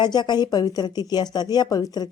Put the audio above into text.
ज्या काही पवित्र तिथी असतात, या पवित्र.